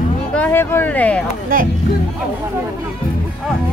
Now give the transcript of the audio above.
이거 해볼래요. 네.